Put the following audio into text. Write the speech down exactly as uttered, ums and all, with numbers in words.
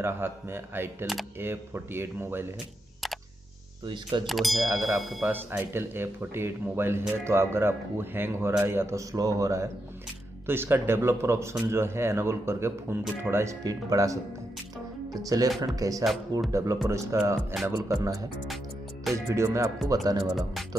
मेरा हाथ में itel A forty eight mobile है। तो इसका जो है, अगर आपके पास itel A forty eight mobile है तो अगर आपको हैंग हो रहा है या तो स्लो हो रहा है तो इसका डेवलपर ऑप्शन जो है एनेबल करके फ़ोन को थोड़ा स्पीड बढ़ा सकते हैं। तो चलिए फ्रेंड, कैसे आपको डेवलपर इसका एनेबल करना है तो इस वीडियो में आपको बताने वाला हूँ। तो।